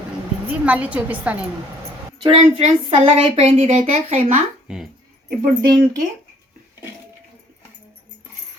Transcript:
ఇది మళ్ళీ చూపిస్తాను నేను. చూడండి ఫ్రెండ్స్, చల్లగా అయిపోయింది ఇదైతే ఖైమా. ఇప్పుడు దీనికి.